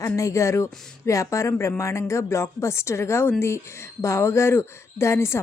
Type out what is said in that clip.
అన్నయ్య గారు. వ్యాపారం బ్రహ్మాండంగా బ్లాక్ బస్టర్గా ఉంది బావగారు. దాని.